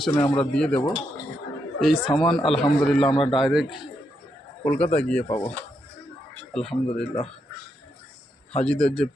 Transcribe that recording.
আমরা দিয়ে দেব। এই সামান আলহামদুলিল্লাহ আমরা ডাইরেক্ট কলকাতায় গিয়ে পাবো আলহামদুলিল্লাহ। হাজিদের যে।